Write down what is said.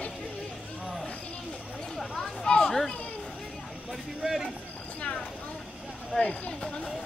Sure. Everybody be ready. Hey.